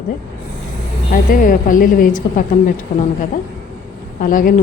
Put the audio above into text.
అయితే పల్లీలు వేయించుకుని పక్కన పెట్టుకున్నాను కదా. అలాగే.